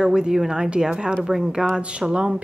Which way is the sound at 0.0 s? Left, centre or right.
Centre.